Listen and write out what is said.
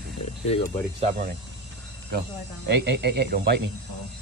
Here you go, buddy. Stop running. Go. Hey, hey, hey, hey, don't bite me.